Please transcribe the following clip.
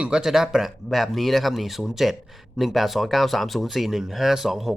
1ก็จะได้แบบนี้นะครับนี่ 07 1829 3041 526